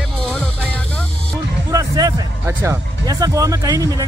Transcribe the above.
माहौल होता है यहाँ का पूरा सेफ है। अच्छा, ऐसा गोवा में कहीं नहीं मिलेगा।